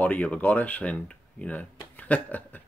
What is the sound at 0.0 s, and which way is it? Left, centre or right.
Speech, left.